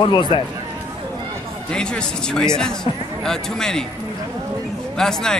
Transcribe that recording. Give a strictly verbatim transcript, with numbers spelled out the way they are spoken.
What was that? Dangerous situations? Uh, too many. Last night.